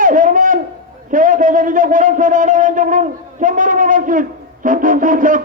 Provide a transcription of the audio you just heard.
Chairman सेवा सोसायटीच्या गोरख शेठ आढाव यांच्याकडून 100 रुपये बक्षीस.